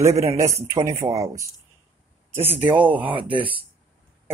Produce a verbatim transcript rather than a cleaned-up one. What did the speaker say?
Delivered in less than twenty-four hours. This is the old hard disk.